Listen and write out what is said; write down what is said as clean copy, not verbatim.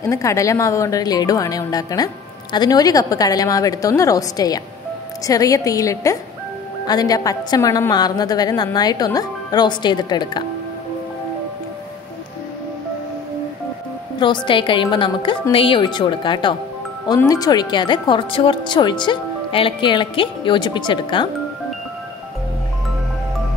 ഇന്ന് കടലമാവ് കൊണ്ടൊരു ലഡുവാണ് ഉണ്ടാക്കണത്. അതിനൊരു കപ്പ് കടലമാവ് എടുത്തൊന്ന് റോസ്റ്റ് ചെയ്യാം. ചെറിയ തീയിലിട്ട് അതിന്റെ ആ പച്ചമണം മാറുന്നത് വരെ നന്നായിട്ടൊന്ന് റോസ്റ്റ് ചെയ്തിട്ടെടുക്കാം. റോസ്റ്റായി കഴിയുമ്പോൾ നമുക്ക് നെയ്യ് ഒഴിച്ചു കൊടുക്കാം കേട്ടോ. ഒന്നിച്ചൊഴിക്കാതെ കുറച്ച് കുറച്ചൊഴിച്ച് ഇളക്കി ഇളക്കി യോജിപ്പിച്ചെടുക്കാം.